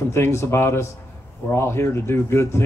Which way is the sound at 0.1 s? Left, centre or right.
Left.